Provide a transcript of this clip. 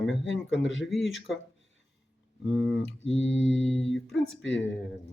М'ягенька нержавіючка. І, в принципі,